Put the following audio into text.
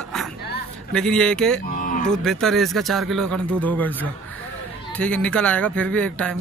लेकिन ये है कि दूध बेहतर है इसका, 4 किलो का दूध होगा इसका, ठीक है, निकल आएगा फिर भी एक टाइम।